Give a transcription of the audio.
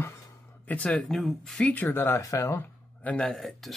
It's a new feature that I found, and that